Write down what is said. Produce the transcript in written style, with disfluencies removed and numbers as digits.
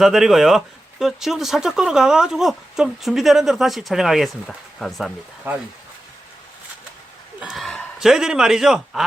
감사드리고요. 지금도 살짝 끊어가가지고 좀 준비되는 대로 다시 촬영하겠습니다. 감사합니다. 가위. 저희들이 말이죠.